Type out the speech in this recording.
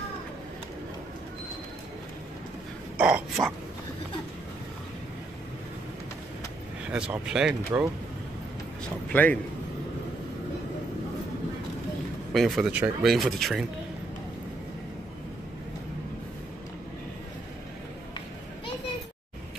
Oh, fuck. That's our plane, bro. That's our plane. Waiting for the train. Waiting for the train.